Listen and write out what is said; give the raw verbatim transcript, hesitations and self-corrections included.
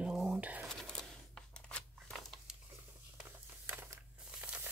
Lord.